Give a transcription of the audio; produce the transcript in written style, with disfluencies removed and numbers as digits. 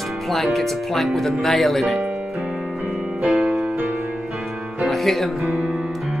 A plank, it's a plank with a nail in it. And I hit them.